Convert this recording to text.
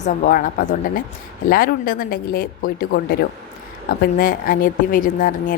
സംഭവമാണ്. അപ്പോൾ അതുകൊണ്ട് തന്നെ എല്ലാവരും ഉണ്ടെന്നുണ്ടെങ്കിൽ പോയിട്ട് കൊണ്ടുവരും. അപ്പോൾ ഇന്ന് അനിയത്തി വരും എന്ന് പറഞ്ഞ്.